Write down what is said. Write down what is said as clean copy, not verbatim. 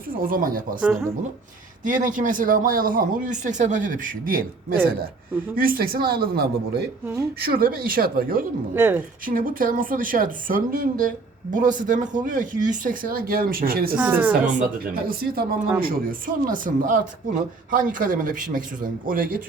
O zaman yaparsın abla bunu. Diyelim ki mesela mayalı hamur 180 derecede pişiyor diyelim mesela. 180 ayarladın abla burayı. Şurada bir işaret var, gördün mü? Evet. Şimdi bu termostat işareti söndüğünde burası demek oluyor ki 180'e gelmiş içerisi Isı tamamladı demek. Ha, ısıyı tamamlamış oluyor. Sonrasında artık bunu hangi kademede pişirmek istiyorsan oraya.